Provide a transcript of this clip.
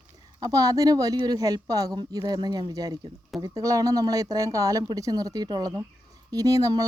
അപ്പോൾ അതിന് വലിയൊരു ഹെൽപ്പാകും ഇതെന്ന് ഞാൻ വിചാരിക്കുന്നു. വിത്തുകളാണ് നമ്മളെ ഇത്രയും കാലം പിടിച്ചു നിർത്തിയിട്ടുള്ളതും ഇനി നമ്മൾ.